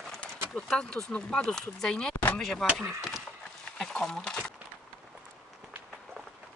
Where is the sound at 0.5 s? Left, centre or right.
Centre.